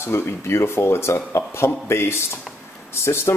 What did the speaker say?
Absolutely beautiful. It's a pump-based system.